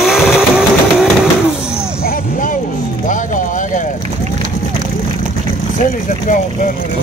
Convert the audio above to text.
Aplaus, väga äge. Sellised peavad.